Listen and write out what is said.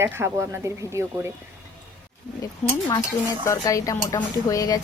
দেখাবো আপনাদের ভিডিও করে। দেখুন মাশরুমের তরকারিটা মোটামুটি হয়ে গেছে।